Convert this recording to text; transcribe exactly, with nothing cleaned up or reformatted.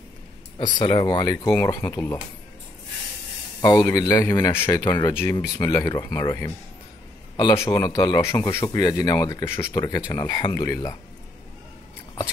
আসসালামু আলাইকুম রহমতুল্লাহ। আউযু বিল্লাহি মিনাশ শাইতানির রাজিম, বিসমিল্লাহির রহমানির রহিম। আল্লাহ সুবহানাহু ওয়া তাআলার অসংখ্য শুকরিয়া যিনি আমাদেরকে সুস্থ রেখেছেন, আলহামদুলিল্লাহ।